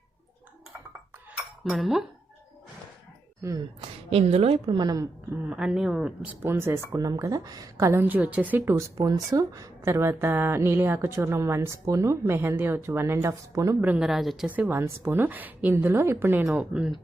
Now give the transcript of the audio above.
మనము ఇందులో ఇప్పుడు మనం అన్ని స్పూన్స్ వేసుకున్నాం కదా. కలంజీ వచ్చేసి 2 స్పూన్స్, తర్వాత నీలి ఆకుచూర్ణం 1 స్పూను, మెహందీ వచ్చి 1.5 స్పూను, భృంగరాజ్ వచ్చేసి 1 స్పూను. ఇందులో ఇప్పుడు నేను